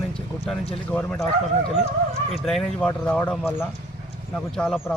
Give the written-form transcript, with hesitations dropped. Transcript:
గుట్ట నుంచి వెళ్ళి గవర్నమెంట్ హాస్పిటల్ నుంచి వెళ్ళి ఈ డ్రైనేజ్ వాటర్ రావడం వల్ల నాకు చాలా.